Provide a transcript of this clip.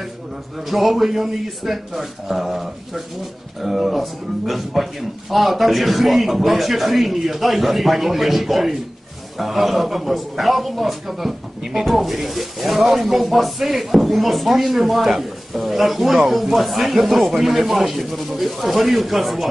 Чого ви його не їсте? Господин А, там ще Ляшко, хрінь, там ще хрінь є, дай хрінь, Господин Ляшко. хрінь. Да, будь ласка, да, будь ласка, да. Попробуйте. Такої ковбаси у Москві немає. Такої ковбаси у Москві немає. Горілка з вас.